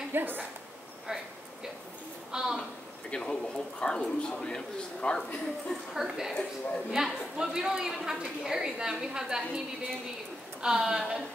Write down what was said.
Yes. Okay. All right, good. I can hold a whole carload if somebody empties the car. Perfect. Yes. Well, we don't even have to carry them. We have that handy dandy.